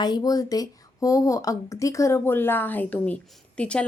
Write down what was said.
आई बोलते, हो हो, अगदी खरं बोलला आहे तुम्ही. तिच्या.